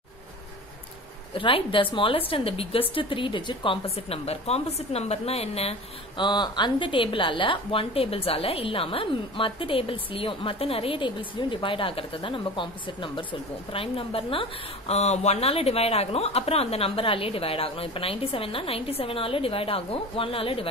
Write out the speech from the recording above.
Write the smallest and the biggest three digit composite number. Composite numberனா என்ன? அந்த டேபிளால one டேபிள்ஸால இல்லாம மற்ற டேபிள்ஸ்லயும் மற்ற நிறைய டேபிள்ஸ்லயும் டிவைட் ஆகிறது தான் நம்ம காம்போசிட் நம்பர் சொல்லுவோம். பிரைம் நம்பர்னா ஒன்னால டிவைட் ஆகணும், அப்புறம் அந்த நம்பராலேயே டிவைட் ஆகணும். இப்போ 97னா 97ஆல டிவைட் ஆகும், ஒன்னால டிவைட்.